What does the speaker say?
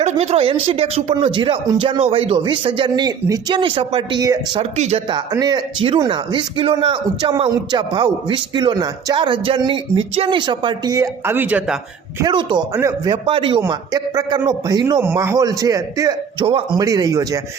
ખેડૂત મિત્રો, એનસીડેક્સ ઉપરનો જીરા ઊંઝાનો વાયદો 20,000ની નીચેની સપાટીએ સરકી જતા અને જીરુના 20 કિલોના ઊંચામાં ઊંચા ભાવ 20 કિલોના 4,000ની નીચેની સપાટીએ આવી જતા ખેડૂતો અને વેપારીઓમાં એક પ્રકારનો ભયનો માહોલ છે તે જોવા મળી રહ્યો છે.